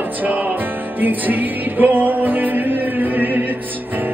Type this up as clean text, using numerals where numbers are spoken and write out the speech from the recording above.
Tar din tid går nu ut.